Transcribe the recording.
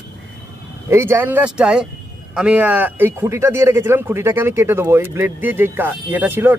এই জায়ান্ট গাছটায় আমি এই খুঁটিটা দিয়ে রেখেছিলাম, খুঁটিটাকে আমি কেটে দেবো। এই ব্লেড দিয়ে যে ইয়েটা ছিল।